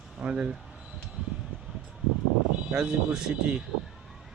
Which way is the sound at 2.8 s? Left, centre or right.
Centre.